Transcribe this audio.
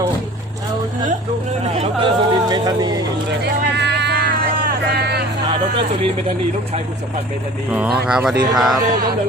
ดรสุรินทร์เมธานี ดรสุรินทร์เมธานีลูกชายคุณสมบัติเมธานี อ๋อครับสวัสดีครับ